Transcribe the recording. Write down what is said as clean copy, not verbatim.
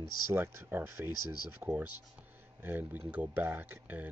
Select our faces, of course, and we can go back and